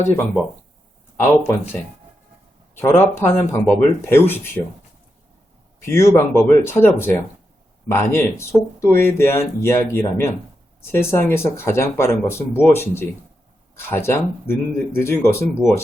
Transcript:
가지 방법. 아홉 번째, 결합하는 방법을 배우십시오. 비유 방법을 찾아보세요. 만일 속도에 대한 이야기라면 세상에서 가장 빠른 것은 무엇인지, 가장 늦은 것은 무엇인지.